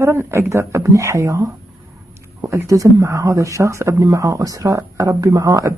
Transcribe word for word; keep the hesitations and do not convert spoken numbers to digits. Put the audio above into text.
أقدر أبني حياة وألتزم مع هذا الشخص، أبني معاه أسرة، أربي معاه.